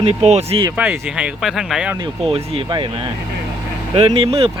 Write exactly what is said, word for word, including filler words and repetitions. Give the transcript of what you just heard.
นิ้วโป้ชี้ไปสิให้ไปทางไหนเอานิ้วโป้ชี้ไปนะ เออนี่มือ